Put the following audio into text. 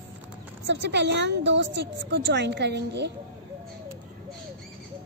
सबसे पहले हम दो स्टिक्स को ज्वाइन करेंगे।